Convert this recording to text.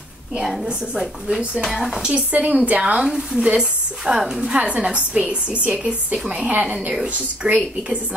Yeah, and this is like loose enough. She's sitting down. This has enough space. You see, I can stick my hand in there, which is great because it's not